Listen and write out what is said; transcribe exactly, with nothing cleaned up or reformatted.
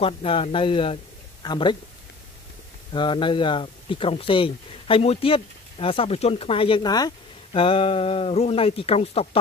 គាត់នៅអាមេរិក នៅទីក្រុងផ្សេង ហើយមួយទៀតសប្បុរសជនខ្មែរយើងដែរ រស់នៅទីក្រុងស្តុក។